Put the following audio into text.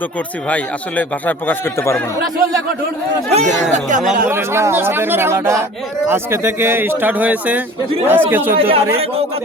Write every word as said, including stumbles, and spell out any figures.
করছি ভাই, আসলে ভাষায় প্রকাশ করতে পারবো না। আলহামদুলিল্লাহ, আমাদের মেলাটা আজকে থেকে স্টার্ট হয়েছে, আজকে চোদ্দ তারিখ।